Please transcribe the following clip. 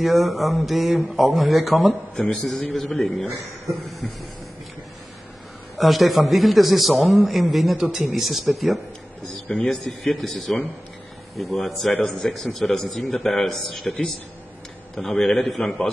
Hier an die Augenhöhe kommen? Da müssen Sie sich was überlegen, ja. Stefan, wie viel der Saison im Winnetou-Team ist es bei dir? Das ist bei mir erst die vierte Saison. Ich war 2006 und 2007 dabei als Statist. Dann habe ich relativ lange Pause.